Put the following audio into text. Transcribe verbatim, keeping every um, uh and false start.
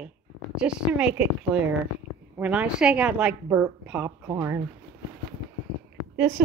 Just to make it clear, when I say I like burnt popcorn, this